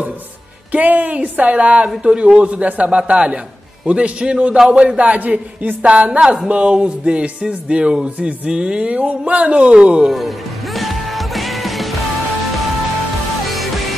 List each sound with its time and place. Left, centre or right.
0.7 s speech: right
10.0 s music: centre
13.5 s music: centre